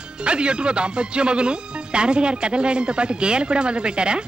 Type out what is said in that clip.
అది ఎటుల దాంపత్యమగును? సారథి గారు కథలు రాయడంతో పాటు గేయాలు కూడా మొదలు పెట్టారా?